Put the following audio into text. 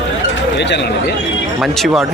ఏ channel ఇది? మంచివాడు.